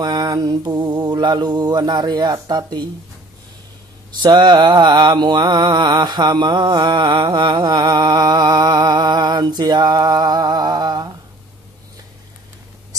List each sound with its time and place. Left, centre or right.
0.0 s mantra: right
4.3 s mantra: right